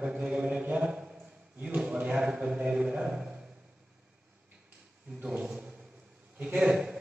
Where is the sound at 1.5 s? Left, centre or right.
Right.